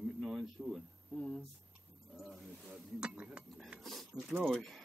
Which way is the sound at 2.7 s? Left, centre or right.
Centre.